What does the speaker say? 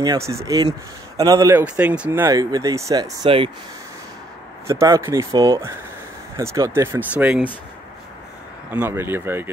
Else is in. Another little thing to note with these sets, so the balcony fort has got different swings. I'm not really a very good